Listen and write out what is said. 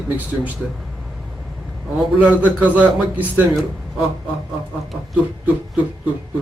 Gitmek istiyorum işte. Ama buralarda da kaza yapmak istemiyorum. Ah ah ah ah ah, dur dur dur dur dur.